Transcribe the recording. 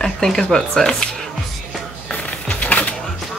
I think is what it says.